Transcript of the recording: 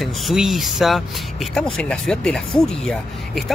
En Suiza, estamos en la ciudad de la furia.